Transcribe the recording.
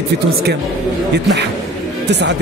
في تونس كامل يتنحى 9.